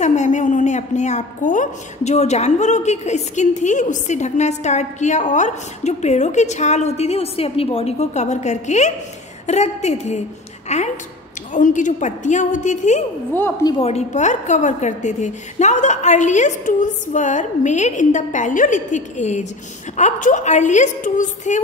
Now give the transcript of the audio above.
समय में उन्होंने अपने आप को जो जानवरों की स्किन थी उससे ढकना स्टार्ट किया और जो पेड़ों की छाल होती थी उससे अपनी बॉडी को कवर करके रखते थे एंड उनकी जो पत्तियां होती थी वो अपनी बॉडी पर कवर करते थे। Now the earliest tools were made in the Palaeolithic age. अब जो अर्लीस्ट टूल्स थे।